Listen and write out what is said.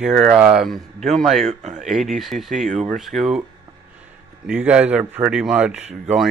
Here, doing my ADCC UberScoot. You guys are pretty much going